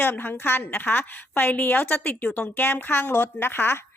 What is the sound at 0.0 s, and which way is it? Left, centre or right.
A woman's voice, left.